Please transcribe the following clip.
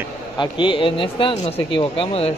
Aquí en esta nos equivocamos.